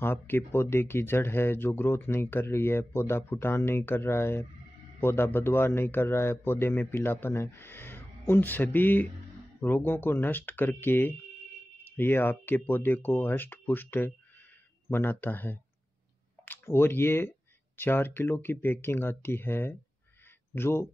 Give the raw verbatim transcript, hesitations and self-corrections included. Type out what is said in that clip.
आपके पौधे की जड़ है जो ग्रोथ नहीं कर रही है, पौधा फुटान नहीं कर रहा है, पौधा बदवार नहीं कर रहा है, पौधे में पीलापन है, उन सभी रोगों को नष्ट करके ये आपके पौधे को हष्ट पुष्ट बनाता है। और ये चार किलो की पैकिंग आती है जो।